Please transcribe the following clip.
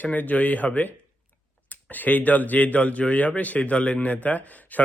জয়ী হবে সেই দল, যে দল জয়ী হবে সেই দলের নেতা।